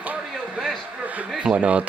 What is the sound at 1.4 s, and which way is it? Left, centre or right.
Speech, right.